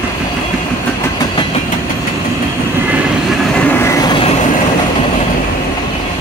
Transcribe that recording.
(no speech)